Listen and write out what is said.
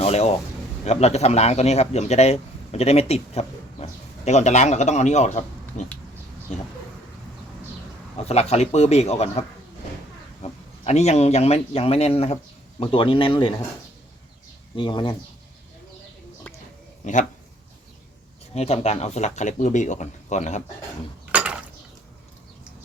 เอาอะไรออกนะครับ เราจะทำล้างตัวนี้ครับเดี๋ยวมันจะได้ไม่ติดครับ แต่ก่อนจะล้างเราก็ต้องเอานี้ออกครับนี่ ครับ เอาสลักคาลิปเปอร์เบรกออกก่อนครับ ครับ อันนี้ยังไม่แน่นนะครับ บางตัวนี้แน่นเลยนะครับ นี่ยังไม่แน่น นี่ครับ ให้ทำการเอาสลักคาลิปเปอร์เบรกออกก่อนนะครับ